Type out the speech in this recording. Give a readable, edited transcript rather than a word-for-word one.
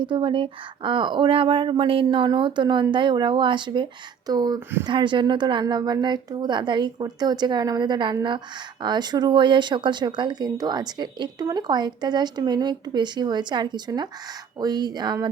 তো মানে ওরা আবার মানে ননদ নন্দাই ওরাও আসবে, তো তার জন্য তো রান্নাবান্না একটু তাড়াতাড়ি করতে হচ্ছে, কারণ আমাদের তো রান্না শুরু হয়ে যায় সকাল সকাল। কিন্তু আজকে একটু মানে কয়েকটা জাস্ট মেনু একটু বেশি হয়েছে, আর কিছু না। ওই।